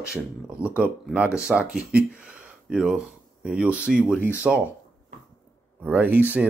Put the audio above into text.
Look up Nagasaki, you know, and you'll see what he saw. All right, he's seeing.